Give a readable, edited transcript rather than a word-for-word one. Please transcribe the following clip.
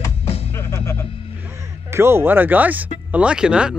Cool, well done guys. I'm liking that.